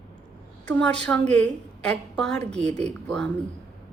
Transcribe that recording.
তোমার সঙ্গে একবার গিয়ে দেখব আমি।